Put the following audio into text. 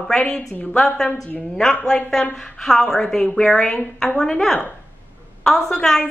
Already? Do you love them? Do you not like them? How are they wearing? I want to know. Also guys,